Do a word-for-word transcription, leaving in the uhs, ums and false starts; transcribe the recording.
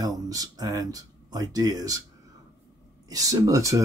Sounds and ideas is similar to